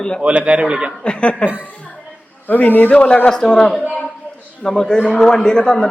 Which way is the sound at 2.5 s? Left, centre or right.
Left.